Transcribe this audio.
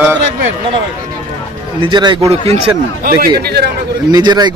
নিজেরাই গরু কিনছেন দেখি, নিজেরাই।